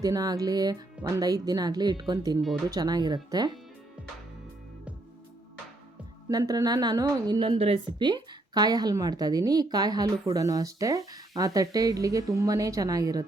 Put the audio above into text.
ದಿನ ಆಗಲಿ, ಒಂದು 5 ದಿನ ಆಗಲಿ ಇಟ್ಕೊಂಡು ತಿನ್ಬೋದು, ಚೆನ್ನಾಗಿರುತ್ತೆ. ನಂತರ ನಾನು ಇನ್ನೊಂದು ರೆಸಿಪಿ ಕಾಯಿ ಹಾಲು ಮಾಡ್ತಾಯಿದ್ದೀನಿ. ಈ ಕಾಯಿ ಹಾಲು ಕೂಡ ಅಷ್ಟೇ, ಆ ತಟ್ಟೆ ಇಡ್ಲಿಗೆ ತುಂಬಾ ಚೆನ್ನಾಗಿರುತ್ತೆ.